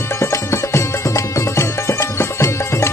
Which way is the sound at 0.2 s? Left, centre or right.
Left.